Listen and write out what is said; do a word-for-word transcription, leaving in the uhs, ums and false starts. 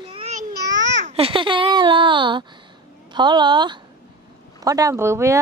Lo phó lo phó đang bự bây.